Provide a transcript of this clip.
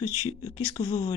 Qu'est-ce que vous voulez?